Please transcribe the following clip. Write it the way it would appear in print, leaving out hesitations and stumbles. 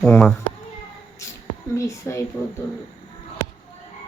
Uma. Miss అయిపోతుంది.